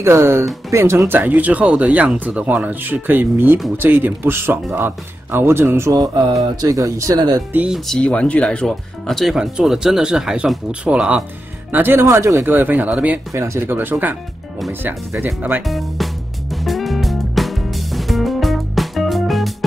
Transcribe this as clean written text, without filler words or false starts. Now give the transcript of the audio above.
个变成载具之后的样子的话呢，是可以弥补这一点不爽的啊！我只能说，这个以现在的低级玩具来说啊，这一款做的真的是还算不错了啊。那今天的话就给各位分享到这边，非常谢谢各位的收看，我们下期再见，拜拜。